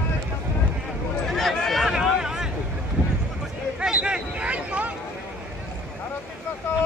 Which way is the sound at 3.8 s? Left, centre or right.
Centre.